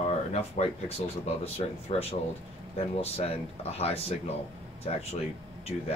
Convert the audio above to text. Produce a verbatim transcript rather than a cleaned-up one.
Are enough white pixels above a certain threshold, then we'll send a high signal to actually do that.